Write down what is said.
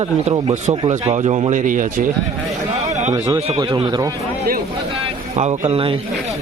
મિત્રો, 200 પ્લસ ભાવ જોવા મળી રહ્યા છે. તમે જોઈ શકો છો મિત્રો, આ વકલના.